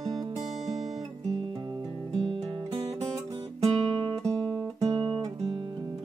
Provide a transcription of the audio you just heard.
(no speech)